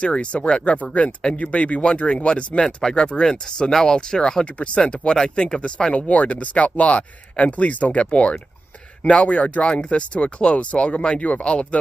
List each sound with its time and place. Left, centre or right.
0.0 s speech: left
1.0 s speech: left
2.6 s speech: centre
4.5 s speech: left; by 5.9 s centre
5.9 s speech: left